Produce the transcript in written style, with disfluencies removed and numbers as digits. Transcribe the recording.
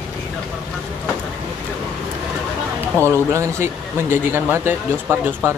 Oh, kalau gue bilang ini sih menjanjikan banget ya, Jospar.